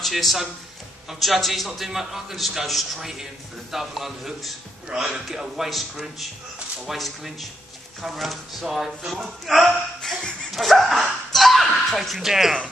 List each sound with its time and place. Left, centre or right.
0.0 s a man's voice: centre
10.5 s slap: centre
12.3 s speech: centre